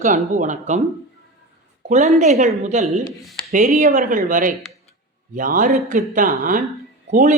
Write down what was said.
அன்பு வணக்கம். குழந்தைகள் முதல் பெரியவர்கள் வரை யாருக்குத்தான் கூலிங்